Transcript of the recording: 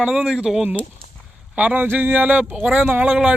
പണിതെന്ന് എനിക്ക് തോന്നുന്നു. കാരണം എന്ന് വെച്ച് കഴിഞ്ഞാൽ കുറേ നാളുകളായിട്ട്.